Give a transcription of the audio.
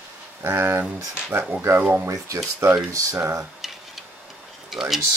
And that will go on with just those.